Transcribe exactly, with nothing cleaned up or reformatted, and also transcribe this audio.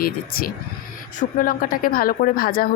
দিয়ে দিচ্ছি। শুকনো লঙ্কাটাকে ভালো করে ভাজা।